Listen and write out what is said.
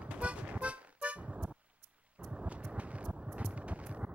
(no speech)